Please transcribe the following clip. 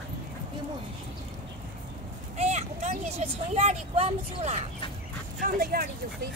哎呀，我刚你说从院里关不住了，放在院里就飞。